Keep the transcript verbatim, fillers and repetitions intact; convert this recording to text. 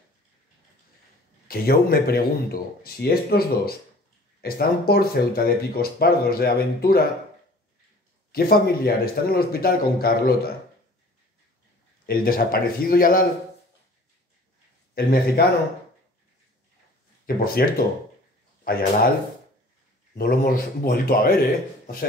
Que yo me pregunto, si estos dos están por Ceuta de Picos Pardos de aventura, ¿qué familiar está en el hospital con Carlota? ¿El desaparecido Yalal? ¿El mexicano? Que por cierto, a Yalal no lo hemos vuelto a ver, ¿eh? No sé.